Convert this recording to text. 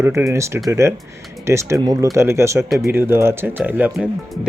ইনস্টিটিউটের টেস্টের মূল্য তালিকা সহ একটা ভিডিও দেওয়া আছে, চাইলে আপনি।